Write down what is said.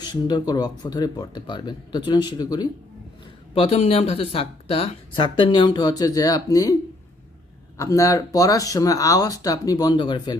সুন্দর করে ওয়াকফ ধরে পড়তে পারবেন। তো চলুন শুরু করি। প্রথম নিয়মটা হচ্ছে সাক্তা। সাক্তার নিয়মটা হচ্ছে যে আপনি আপনার পড়ার সময় আওয়াজটা আপনি বন্ধ করে ফেলবেন।